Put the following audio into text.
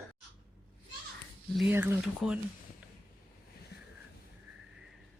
เรียกแล้วทุกคน